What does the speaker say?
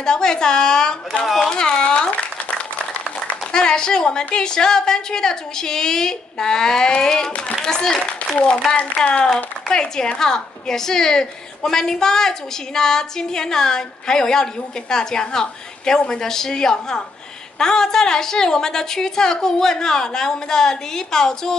的会长黄国豪。再来是我们第12分区的主席，来，这是我们的慧姐哈，也是我们林芳爱主席呢。今天呢还有要礼物给大家哈，给我们的师友哈。然后再来是我们的区策顾问哈，来我们的李宝珠。